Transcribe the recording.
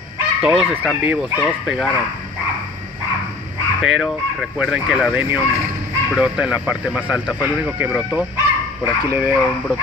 Todos están vivos, todos pegaron. Pero recuerden que el adenium brota en la parte más alta. Fue el único que brotó. Por aquí le veo un brote.